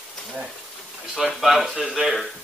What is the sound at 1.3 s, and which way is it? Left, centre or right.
Speech, centre.